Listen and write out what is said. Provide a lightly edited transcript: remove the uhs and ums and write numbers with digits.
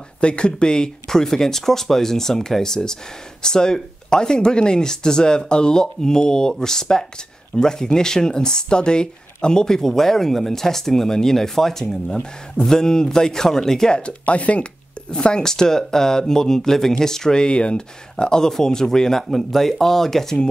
They could be proof against crossbows in some cases. So I think Brigandines deserve a lot more respect and recognition and study, and more people wearing them and testing them and, you know, fighting in them than they currently get. I think thanks to modern living history and other forms of reenactment, they are getting